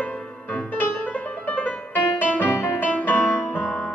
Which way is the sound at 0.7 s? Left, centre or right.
Left.